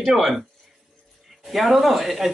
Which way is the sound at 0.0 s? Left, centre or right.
Centre.